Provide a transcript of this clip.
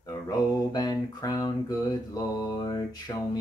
The robe and crown, good Lord, show me.